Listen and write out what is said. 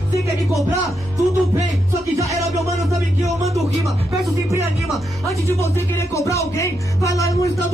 Você quer me cobrar? Tudo bem, só que já era, meu mano, sabe que eu mando rima. Verso sempre anima. Antes de você querer cobrar alguém, vai lá no estado.